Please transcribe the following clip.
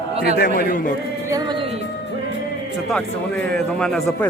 3D-малюнок. Я намалюю їх. Це так, це вони до мене записують.